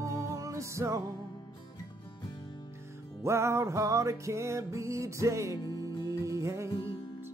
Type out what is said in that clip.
Song. Wild hearted can't be tamed.